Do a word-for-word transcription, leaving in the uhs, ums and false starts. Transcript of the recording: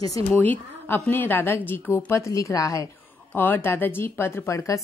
जैसे मोहित अपने दादाजी को पत्र लिख रहा है और दादाजी पत्र पढ़कर।